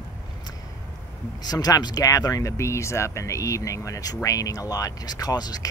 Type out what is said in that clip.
Sometimes gathering the bees up in the evening when it's raining a lot just causes